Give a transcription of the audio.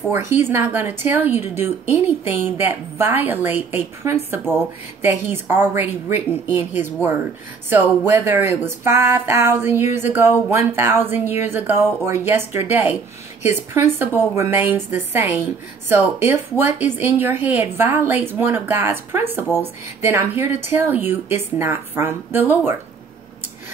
He's not going to tell you to do anything that violate a principle that he's already written in his word. So whether it was 5,000 years ago, 1,000 years ago, or yesterday, his principle remains the same. So if what is in your head violates one of God's principles, then I'm here to tell you it's not from the Lord.